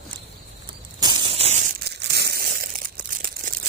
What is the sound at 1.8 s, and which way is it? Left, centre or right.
Crumpling, right.